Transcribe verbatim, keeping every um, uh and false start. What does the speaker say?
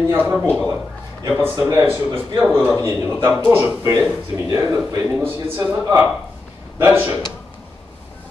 Не отработало. Я подставляю все это в первое уравнение, но там тоже P заменяю на P минус E C на A. Дальше.